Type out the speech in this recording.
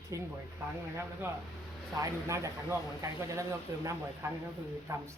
ทิ้งบ่อยครั้งนะครับ แล้วก็สายดูดน้ำจากข้างนอกเหมือนกันก็จะได้ไม่ต้องเติมน้ำบ่อยครั้งก็คือทำ